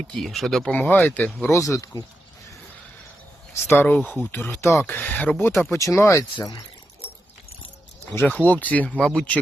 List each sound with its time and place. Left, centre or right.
0.1 s speech: centre
0.7 s speech: centre
1.5 s speech: left
3.7 s speech: left
5.7 s speech: left
8.3 s speech: centre